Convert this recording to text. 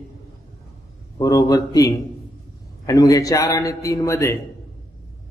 बरोबर 3. आणि मग या 4 आणि 3 मध्ये.